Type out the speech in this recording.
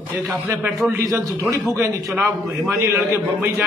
एक अपने petrol diesel से थोड़ी फूकेंगे। चुनाव हेमा जी लड़के बम्बई जाए।